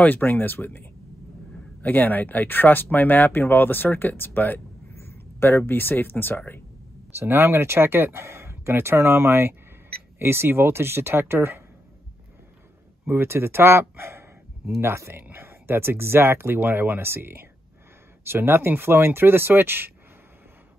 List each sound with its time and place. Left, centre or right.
0.0 s speech: left
7.2 s speech: right
13.0 s speech: right